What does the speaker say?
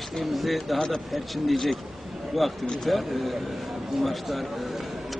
Kardeşliğimizi daha da perçinleyecek bu aktivite, bu maçlar.